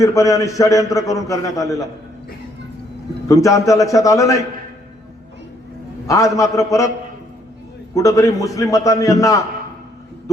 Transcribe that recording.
पणे आणि षडयंत्र करून करण्यात आलेला. तुमच्या आमच्या लक्षात आलं नाही. आज मात्र परत कुठंतरी मुस्लिम मतांनी यांना.